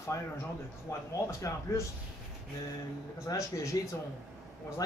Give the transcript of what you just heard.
Faire un genre de croix noire, parce qu'en plus, le personnage que j'ai, on